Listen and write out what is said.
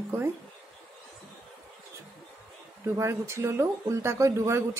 দুবাৰ গুঠি ল'লোঁ, উল্টাকৈ দুবাৰ গুঠি।